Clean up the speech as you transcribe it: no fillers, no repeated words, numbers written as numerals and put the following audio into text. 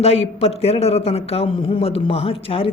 22ರ ತನಕ ಮುಹಮ್ಮದ್.